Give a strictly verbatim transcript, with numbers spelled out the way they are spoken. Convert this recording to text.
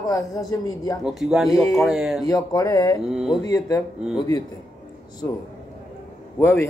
Social media. Ũkiuga nĩ ũkore. Nĩ ũkore. Mm. Ũthiĩte Mm. ũthiĩte, so we wĩ.